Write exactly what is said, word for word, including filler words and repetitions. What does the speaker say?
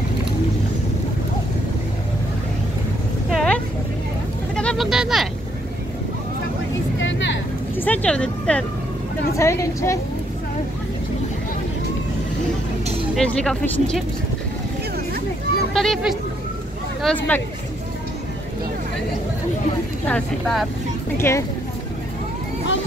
Yeah. Have I got that one down there? Is that what is down there? She said over the, the, the town, didn't she? Leslie got fish and chips. Plenty of fish. That was my. That's bad. Thank you.